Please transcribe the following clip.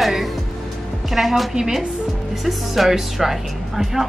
Can I help you, miss? This is so striking. I can't